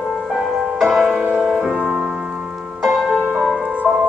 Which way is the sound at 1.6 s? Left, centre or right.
Centre.